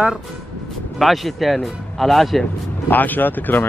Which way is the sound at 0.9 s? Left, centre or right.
Centre.